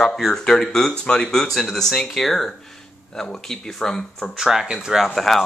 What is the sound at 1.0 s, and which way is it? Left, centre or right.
Speech, left.